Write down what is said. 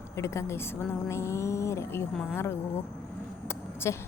എടുക്കാം ഗൈസ്. അപ്പോൾ നമ്മൾ നേരെ, അയ്യോ മാറുമോ, ഛേ.